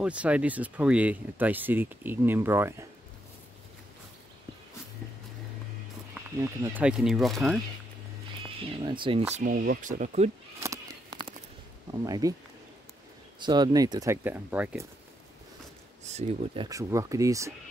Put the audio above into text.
I would say this is probably a dacitic ignimbrite. Now, can I take any rock home? I don't see any small rocks that I could. Oh, maybe. So I'd need to take that and break it. See what actual rock it is.